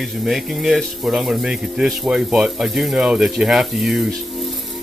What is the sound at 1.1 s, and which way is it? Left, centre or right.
Speech, centre.